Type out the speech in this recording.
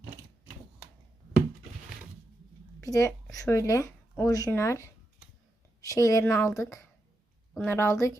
Bir de şöyle orijinal şeylerini aldık. Bunları aldık.